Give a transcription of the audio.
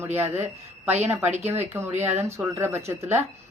முடியாது, பையனை படிக்கவே வைக்க முடியாதுன்னு சொல்கிற பட்சத்தில்.